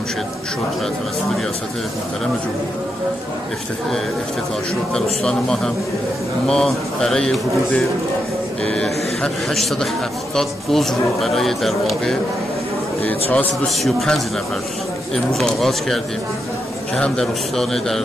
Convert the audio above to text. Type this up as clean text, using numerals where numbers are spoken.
شد و توسط ریاست محترم جمهور افتتاح شد. در استان ما هم ما برای حدود 870 دوز رو برای در واقع 435 نفر امروز آغاز کردیم که هم در استان در.